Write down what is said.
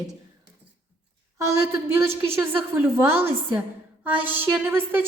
Але тут білочки щось захвилювалися, а ще не вистачає.